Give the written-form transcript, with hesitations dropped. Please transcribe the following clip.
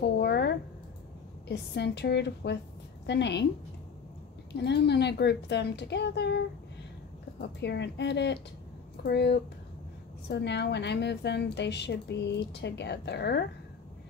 4 is centered with the name. And then I'm going to group them together. Go up here and edit, group. So now when I move them, they should be together.